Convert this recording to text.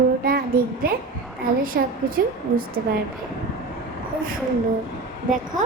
পুরোটা দেখবে, তাহলে সব কিছু বুঝতে পারবে। খুব সুন্দর দেখো।